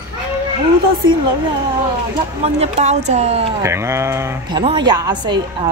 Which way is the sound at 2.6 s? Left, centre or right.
Right.